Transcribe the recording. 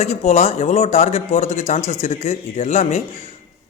வரைக்கும் போகலாம், எவ்வளோ டார்கெட் போகிறதுக்கு சான்சஸ் இருக்குது, இது எல்லாமே.